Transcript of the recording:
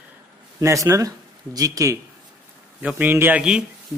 National GK, जो अपनी India की।